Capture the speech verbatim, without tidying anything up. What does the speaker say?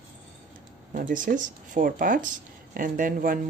Now this is four parts, and then one.